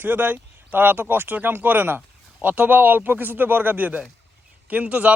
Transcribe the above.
দেয়, তারা এত কষ্টের কাম করে না, অথবা অল্প কিছুতে বর্গা দিয়ে দেয়। কিন্তু যারা